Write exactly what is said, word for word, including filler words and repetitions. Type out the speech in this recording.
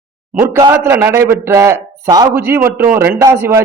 முற்காலத்தில் நடைபெற்ற சாகுஜி மற்றும் ரெண்டாம் சிவாஜி.